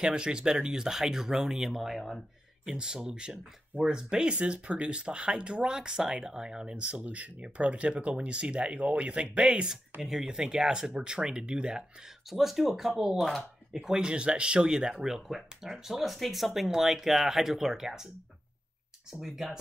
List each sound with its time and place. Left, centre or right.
0.0 s speech: centre
2.6 s speech: centre
12.3 s speech: centre
19.0 s speech: centre